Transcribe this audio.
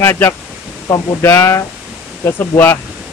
Mengajak pemuda ke sebuah